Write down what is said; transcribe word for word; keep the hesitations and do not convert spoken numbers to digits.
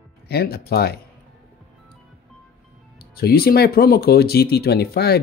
And apply. So using my promo code G T twenty-five,